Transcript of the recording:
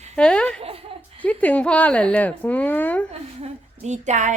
ฮะ คิดถึงพ่อเหรอเลิกหือ ดีใจ